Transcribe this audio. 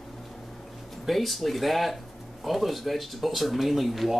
Basically, all those vegetables are mainly water.